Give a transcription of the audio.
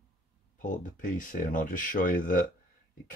Pull up the piece here and I'll just show you that it